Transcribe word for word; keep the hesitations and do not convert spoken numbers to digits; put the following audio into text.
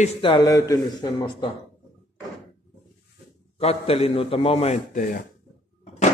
Mistään löytynyt semmoista. Kattelin noita momentteja.